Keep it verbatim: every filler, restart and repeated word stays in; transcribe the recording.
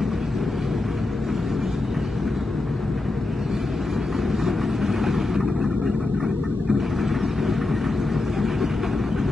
(no speech)